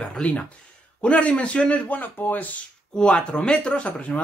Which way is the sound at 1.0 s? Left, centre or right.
Left.